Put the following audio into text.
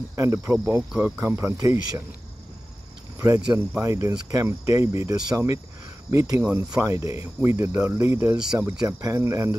And provoke a confrontation. President Biden's Camp David summit meeting on Friday with the leaders of Japan and